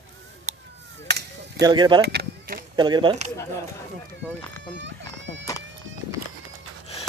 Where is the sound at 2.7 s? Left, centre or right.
Centre.